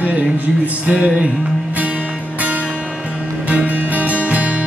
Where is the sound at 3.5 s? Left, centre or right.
Right.